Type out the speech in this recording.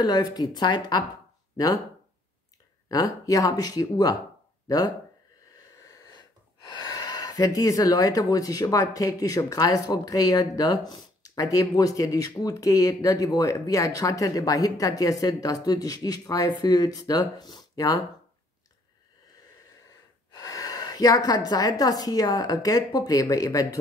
Läuft die Zeit ab. Ne? Ja, hier habe ich die Uhr. Ne? Für diese Leute, wo sich immer täglich im Kreis rumdrehen, ne? Bei dem, wo es dir nicht gut geht, ne? Die wo wie ein Schatten immer hinter dir sind, dass du dich nicht frei fühlst. Ne? Ja. Ja, kann sein, dass hier Geldprobleme eventuell.